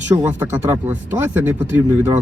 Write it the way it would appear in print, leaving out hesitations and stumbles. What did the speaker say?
Якщо у вас така трапилася ситуація, не потрібно відразу.